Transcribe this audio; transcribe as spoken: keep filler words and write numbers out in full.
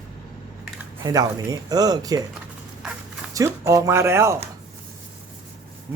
ให้เดานี้ เออโอเค ชึบออกมาแล้ว